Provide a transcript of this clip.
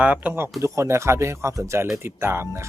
ต้องขอบคุณทุกคนนะครับที่ให้ความสนใจและติดตามนะ